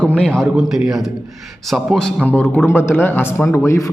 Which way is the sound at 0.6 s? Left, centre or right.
Centre.